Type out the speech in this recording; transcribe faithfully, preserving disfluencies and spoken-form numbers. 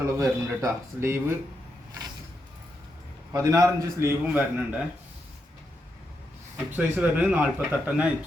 അളവ് വരുന്നുണ്ട് കേട്ടോ. സ്ലീവ് പതിനാറ് ഇഞ്ച് സ്ലീവും വരുന്നുണ്ട്. ഹിപ് സൈസ് വരുന്നത് നാൽപ്പത്തെട്ടെന്നെ. ഹിപ്.